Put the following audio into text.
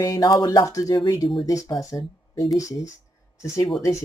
I would love to do a reading with this person, who this is, to see what this